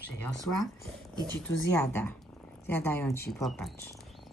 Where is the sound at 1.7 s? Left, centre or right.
Centre.